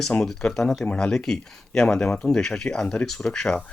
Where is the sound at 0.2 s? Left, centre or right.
Centre.